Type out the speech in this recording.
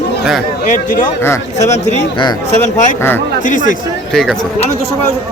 হ্যাঁ। 80 73 75 36। ঠিক আছে। আমি দর্শক ভাই।